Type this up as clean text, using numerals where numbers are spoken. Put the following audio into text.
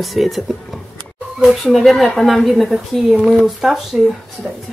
Светит. В общем, наверное, по нам видно, какие мы уставшие. Сюда иди.